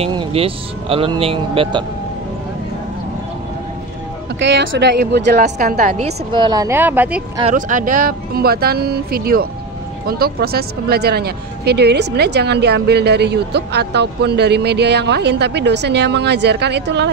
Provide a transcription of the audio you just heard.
This learning better. Oke, yang sudah Ibu jelaskan tadi sebenarnya berarti harus ada pembuatan video untuk proses pembelajarannya. Video ini sebenarnya jangan diambil dari YouTube ataupun dari media yang lain, tapi dosen yang mengajarkan itulah.